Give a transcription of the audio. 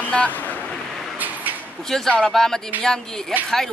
ꯄꯨꯛꯆꯦꯜ ꯆꯥꯎꯔꯕ ꯑꯃꯗꯤ ꯃꯤꯌꯥꯝꯒꯤ ꯍꯦꯛ ꯍꯥꯏꯔꯨ꯫